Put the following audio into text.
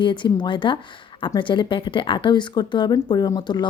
দিয়েছি ময়দা। আপনার চাইলে প্যাকেটে আটাও ইউজ করতে পারবেন। পরিমাণ মতো।